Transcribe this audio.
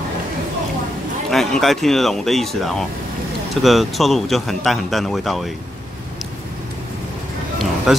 那应该听得懂我的意思啦吼。这个臭豆腐就很淡很淡的味道而已。但是。